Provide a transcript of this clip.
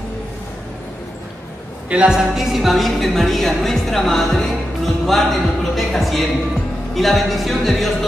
Que la Santísima Virgen María, nuestra Madre, nos guarde y nos proteja siempre. Y la bendición de Dios.